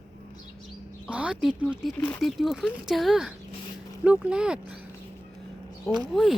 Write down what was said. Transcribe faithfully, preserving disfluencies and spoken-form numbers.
อ๋อ ติดอยู่ติดอยู่ติดอยู่เพิ่งเจอ ลูกแรก โอ้ย